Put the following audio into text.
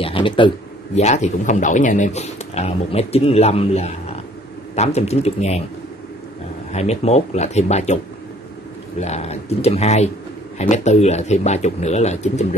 Và 2m4 giá thì cũng không đổi nha anh em. 1m95 là 890 ngàn, 2m1 là thêm 30 là 920, 2m4 là thêm 30 nữa là 950.